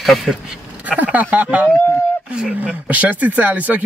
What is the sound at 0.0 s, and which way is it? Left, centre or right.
Speech, centre.